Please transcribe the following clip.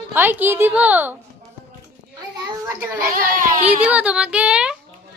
ওই কি দিব, কি দিব তোমাকে?